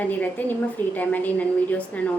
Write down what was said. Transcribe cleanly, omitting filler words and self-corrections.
ಇರುತ್ತೆ. ನಿಮ್ಮ ಫ್ರೀ ಟೈಮಲ್ಲಿ ನನ್ನ ವೀಡಿಯೋಸ್ನ ನೋಡಿ.